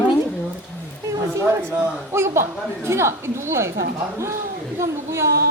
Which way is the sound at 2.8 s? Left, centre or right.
Right.